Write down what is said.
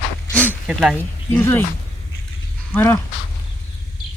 કેટલા હી? 300. બરો.